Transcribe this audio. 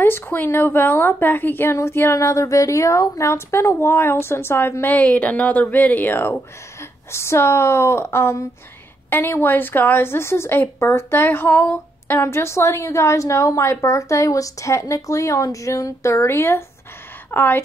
Guys, Queen Novella back again with yet another video. Now, it's been a while since I've made another video. So, anyways, guys, this is a birthday haul, and I'm just letting you guys know my birthday was technically on June 30th. I